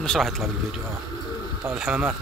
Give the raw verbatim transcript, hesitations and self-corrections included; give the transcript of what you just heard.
مش راح يطلع بالفيديو. آه طبعا الحمامات.